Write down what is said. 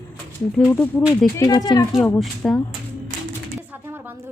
উঠে উঠে পুরো দেখতে পাচ্ছেন কি অবস্থা। সাথে আমার বান্ধবী।